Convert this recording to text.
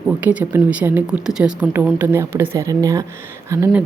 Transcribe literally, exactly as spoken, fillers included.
Okay చెప్పిన విషయాన్ని గుర్తు చేసుకుంటూ ఉంటుంది. అప్పుడు శరణ్య అనన్య.